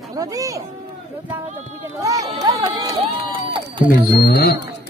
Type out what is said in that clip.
Hemi zuah.